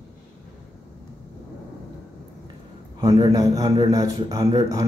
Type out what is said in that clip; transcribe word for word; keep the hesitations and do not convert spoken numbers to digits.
hundred, hundred, natural, hundred,